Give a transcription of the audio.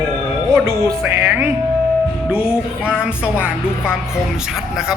ดูแสง ดูความสว่างดูความคมชัดนะครับ